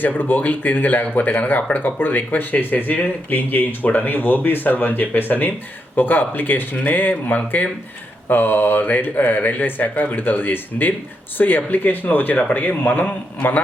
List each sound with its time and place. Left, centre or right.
0.0 s speech: left